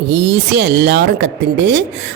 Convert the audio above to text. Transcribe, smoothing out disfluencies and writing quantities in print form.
ஈஸியாக எல்லாரும் கற்றுண்டு.